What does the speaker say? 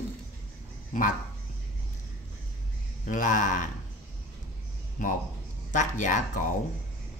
Mật là một tác giả cổ.